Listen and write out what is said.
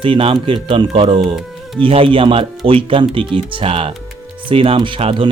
শ্রীনাম কীর্তন করো, ইহাই আমার ঐকান্তিক ইচ্ছা। শ্রীনাম সাধনে।